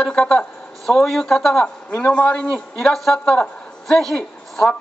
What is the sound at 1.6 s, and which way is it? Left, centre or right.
Speech, left.